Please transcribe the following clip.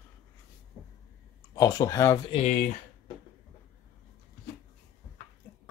Also have a